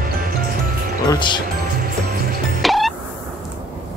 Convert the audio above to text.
옳지.